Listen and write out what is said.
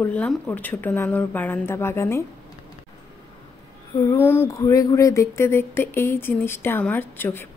করলাম ওর ছোট নানুর বারান্দা বাগানে। রুম ঘুরে ঘুরে দেখতে দেখতে এই জিনিসটা আমার চোখে।